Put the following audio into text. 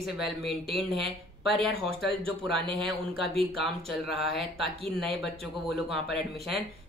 से well maintained हैं। पर यार हॉस्टल जो पुराने हैं उनका भी काम चल रहा है ताकि नए बच्चों को वो लोग वहाँ पर एडमिशन